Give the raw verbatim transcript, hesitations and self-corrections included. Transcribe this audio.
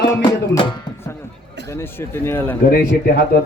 मी येतो म्हणतो. गणेश शेट्टी निळाला. गणेश शेट्टी हात.